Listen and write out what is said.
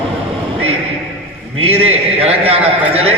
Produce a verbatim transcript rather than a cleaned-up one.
మీరే తెలంగాణ ప్రజలే.